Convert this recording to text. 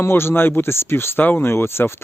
Може навіть бути співставною оця.